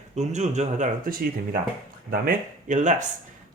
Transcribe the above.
음주운전하다라는 뜻이 됩니다. 그 다음에 elapse.